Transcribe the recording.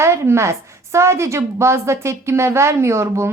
Vermez. Sadece bazda tepkime vermiyor bunlar.